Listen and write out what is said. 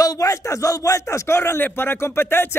Dos vueltas, dos vueltas, córranle para competencia.